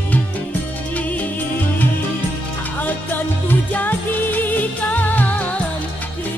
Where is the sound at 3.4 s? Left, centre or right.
Left.